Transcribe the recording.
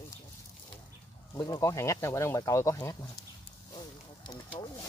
Không biết nó có hàng ngách đâu, bà coi có hàng ngách mà.